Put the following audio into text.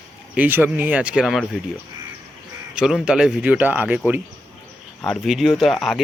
এইসব নিয়ে আজকের আমার ভিডিও। চলুন তাহলে ভিডিওটা আগে করি। আর ভিডিওটা আগে।